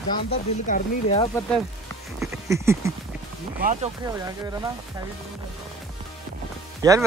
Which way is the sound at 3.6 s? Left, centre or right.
Right.